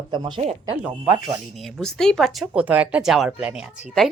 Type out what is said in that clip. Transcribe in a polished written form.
মশাই একটা লম্বা ট্রলি নিয়ে, বুঝতেই পারছো কোথাও একটা যাওয়ার প্ল্যানে আছি, তাই।